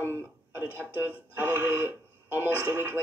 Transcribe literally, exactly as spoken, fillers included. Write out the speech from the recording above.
From a detective probably almost a week later.